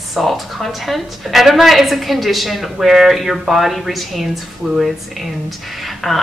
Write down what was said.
Salt content. Edema is a condition where your body retains fluids and